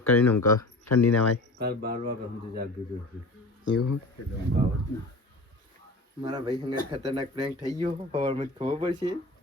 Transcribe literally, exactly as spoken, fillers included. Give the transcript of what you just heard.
કરીને ઊંઘ ઠંડી ના વાય. કાલ બાર વાગ્યા સુધી જાગી રહ્યો છું. એવું? એટલે ઊંઘ આવત ને. મારા ભાઈ હંગાત ખતરનાક પ્રેન્ક થઈ ગયો, સવારમાં જ ખબર પડશે.